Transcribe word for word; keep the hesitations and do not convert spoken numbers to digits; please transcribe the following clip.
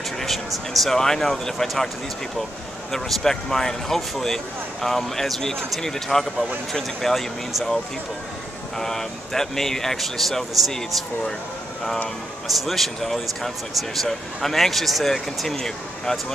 Traditions. And so I know that if I talk to these people, they'll respect mine, and hopefully, um, as we continue to talk about what intrinsic value means to all people, um, that may actually sow the seeds for um, a solution to all these conflicts here. So I'm anxious to continue uh, to learn.